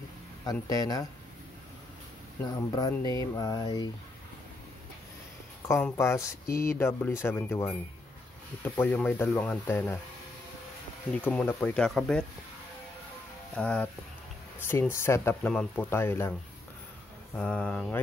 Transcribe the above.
Antenna na ang brand name ay Compass EW71. Ito po yung may dalawang antenna. Hindi ko muna po ikakabit at since setup naman po tayo lang. Ngayon.